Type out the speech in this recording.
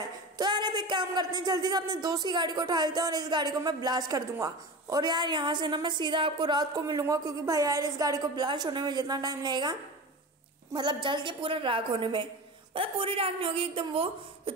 तो यार अब एक काम करते हैं, जल्दी से अपने दोस्त की गाड़ी को उठा लेते हैं और इस गाड़ी को मैं ब्लास्ट कर दूंगा। और यार यहाँ से ना मैं सीधा आपको रात को मिलूंगा, क्योंकि भाई यार इस गाड़ी को ब्लास्ट होने में जितना टाइम लगेगा, मतलब जल के पूरा राख होने में, मतलब पूरी राख नहीं होगी एकदम वो। तो।